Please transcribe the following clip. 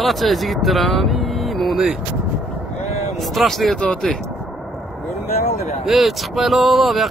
Карачы, жигиттер, ами мону страшный кетип атат. Көрүнбөй калды бияк. Эй, чыкпай эле боло.